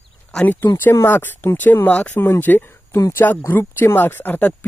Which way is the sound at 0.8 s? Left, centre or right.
Left.